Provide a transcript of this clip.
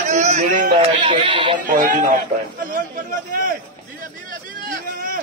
Is leading by 21 point in half time.